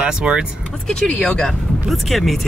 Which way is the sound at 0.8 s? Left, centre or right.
Centre.